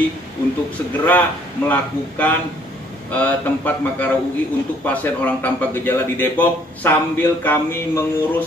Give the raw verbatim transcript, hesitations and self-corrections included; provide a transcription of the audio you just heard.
Untuk segera melakukan uh, tempat Makara U I untuk pasien orang tanpa gejala di Depok sambil kami mengurus.